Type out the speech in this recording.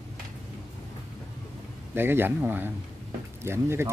Đây cái rãnh không à, rãnh với cái.